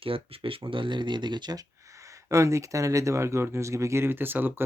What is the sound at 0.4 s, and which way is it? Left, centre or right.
Speech, right.